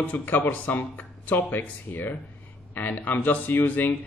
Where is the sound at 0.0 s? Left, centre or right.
Left.